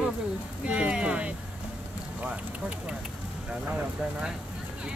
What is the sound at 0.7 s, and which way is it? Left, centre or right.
Music, centre.